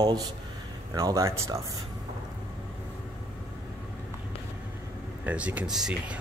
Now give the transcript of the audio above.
And all that stuff. As you can see.